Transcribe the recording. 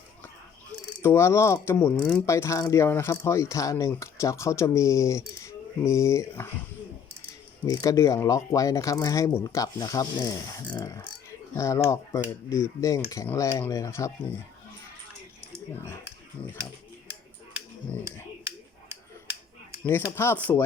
ตัวรอกจะหมุนไปทางเดียวนะครับ เพราะอีกทางหนึ่งเขาจะมีกระเดื่องล็อกไว้นะครับ ไม่ให้หมุนกลับนะครับนี่ หน้ารอกเปิดดีดเด้งแข็งแรงเลยนะครับนี่ นี่ครับ นี่ ในสภาพสวย